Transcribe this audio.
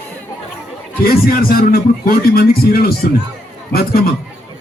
KCR sir ఉన్నప్పుడు కోటి మందికి చీరలు వస్తున్నాయి బతుకమ్మకు.